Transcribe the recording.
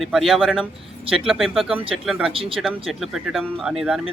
పర్యావరణం, చెట్ల పెంపకం, చెట్లను రక్షించడం, చెట్లు పెట్టడం అనే దాని మీద.